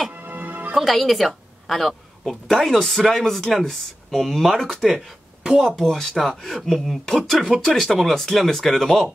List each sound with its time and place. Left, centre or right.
0.1 s music: right
0.7 s a woman's voice: centre
4.9 s speech: centre
5.8 s a woman's voice: centre